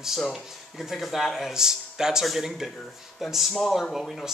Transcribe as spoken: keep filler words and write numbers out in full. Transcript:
So you can think of that as that's our getting bigger. Then smaller, well, we know